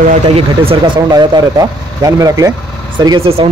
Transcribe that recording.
क्या कि घटे सर का साउंड आ जाता रहता, ध्यान में रख ले। इस तरीके से साउंड।